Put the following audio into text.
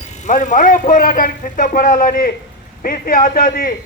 మరి మరో పోరాటానికి సిద్ధపడాలని బీసీ ఆజాదీ.